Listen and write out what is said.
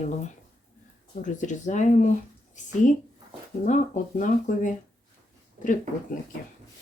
Розрізаємо всі на однакові трикутники.